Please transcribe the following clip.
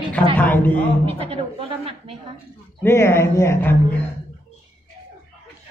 ขับถ่ายดี มีจะกระดูกลดน้ำหนักไหมคะ นี่ไงเนี่ยทำอย่างนี้